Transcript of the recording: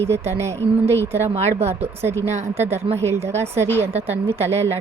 ಇದೆ ತಾನೆ, ಇನ್ನು ಮುಂದೆ ಈ ಥರ ಮಾಡಬಾರ್ದು ಸರಿನಾ ಅಂತ ಧರ್ಮ ಹೇಳಿದಾಗ ಸರಿ ಅಂತ ತನ್ವಿ ತಲೆ.